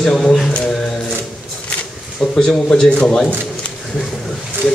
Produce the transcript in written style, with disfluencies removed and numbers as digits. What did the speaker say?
Od poziomu podziękowań.